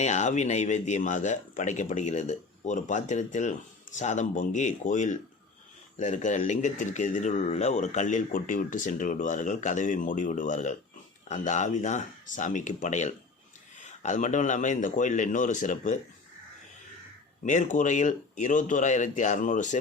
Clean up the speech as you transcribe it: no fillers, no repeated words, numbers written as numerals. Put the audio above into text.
ஆவி நைவேத்தியமாக படைக்கப்படுகிறது. ஒரு பாத்திரத்தில் சாதம் பொங்கி கோயிலில் இருக்கிற லிங்கத்திற்கு எதிரில் உள்ள ஒரு கல்லில் கொட்டிவிட்டு சென்று விடுவார்கள். கதவை மூடி விடுவார்கள். அந்த ஆவி தான் சாமிக்கு படையல். அது மட்டும் இல்லாமல் இந்த கோயிலில் இன்னொரு சிறப்பு, மேற்கூரையில் 21,600.